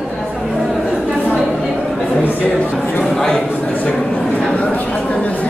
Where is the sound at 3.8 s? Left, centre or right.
Left.